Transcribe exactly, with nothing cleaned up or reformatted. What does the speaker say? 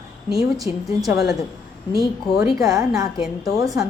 నీవు చింతించవలదు. నీ కోరిక నాకెంతో.